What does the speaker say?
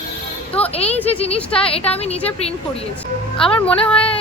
তো এই যে জিনিসটা, এটা আমি নিজে প্রিন্ট করিয়েছি। আমার মনে হয়।